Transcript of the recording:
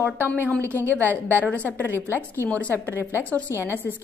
Short term में हम लिखेंगे baroreceptor reflex, chemoreceptor reflex और सीएनएस।